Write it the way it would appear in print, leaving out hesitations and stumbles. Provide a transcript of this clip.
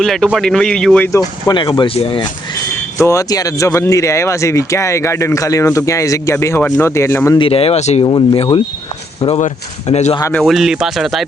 Bullet ઉપાડીને વયું ગયું હોય તો કોને ખબર છે અહીંયા. તો અત્યારે જો મંદિરે આવ્યા છે એવી, ક્યાંય ગાર્ડન ખાલી નહોતું, ક્યાંય જગ્યા બેહવાની નહોતી, એટલે મંદિરે આવ્યા છે એવી હું ને મેહુલ, બરોબર. અને જો સામે ઓલી પાછળ.